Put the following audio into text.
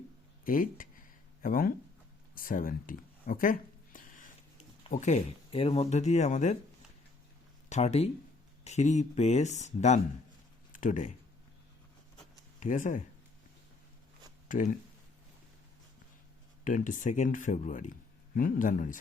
8 এবং 70। ওকে, এর মধ্যে দিয়ে আমাদের 33 page done today, ঠিক আছে? 22nd February, January.